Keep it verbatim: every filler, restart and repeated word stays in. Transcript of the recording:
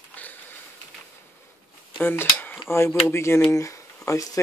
And I will be beginning, I think.